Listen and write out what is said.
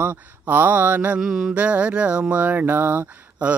Ananda Ramana.